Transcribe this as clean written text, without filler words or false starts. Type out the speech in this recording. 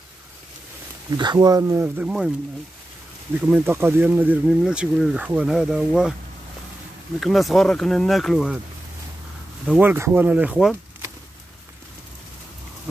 القحوان المهم ديك المنطقة ديالنا ديال بني ملال تيقولوا القحوان. هذا هو ملي كنا صغار كنا ناكلو، هذا هو القحوان الاخوان.